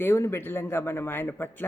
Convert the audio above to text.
దేవుని బిడ్డలంగా మనం ఆయన పట్ల.